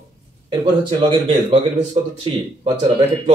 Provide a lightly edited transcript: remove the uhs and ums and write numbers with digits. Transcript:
এরপর হচ্ছে লগের বেস, লগের বেস কত? 3। বাচ্চারা, ব্র্যাকেট।